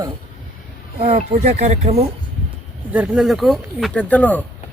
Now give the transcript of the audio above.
పూజా కార్యక్రమం జరిపినందుకు ఈ పెద్దలు.